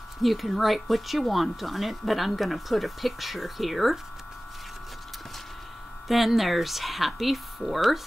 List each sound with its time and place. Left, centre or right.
0.2 s speech: centre
6.0 s speech: centre